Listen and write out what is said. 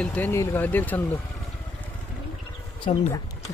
मिलते हैं नील गाय, देख चंदू चंदू।